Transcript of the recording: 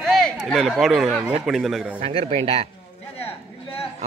இல்லை இல்லை, பாடுவாங்க, நோட் பண்ணி தானே இருக்கிறாங்க. சங்கர் பையன்டா.